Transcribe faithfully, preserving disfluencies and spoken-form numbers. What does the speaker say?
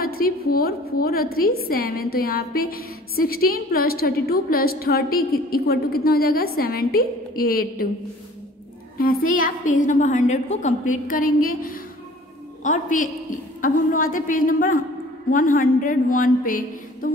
Three four four और three seven. तो यहाँ पे sixteen plus thirty two plus thirty equal to कितना हो जाएगा? Seventy eight. ऐसे ही आप page number hundred को कंप्लीट करेंगे। और पे अब हम लोग आते हैं page number one hundred one पे। तो।